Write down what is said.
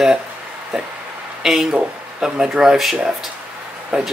That angle of my drive shaft by